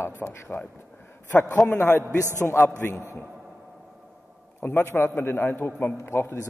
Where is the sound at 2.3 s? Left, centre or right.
Left.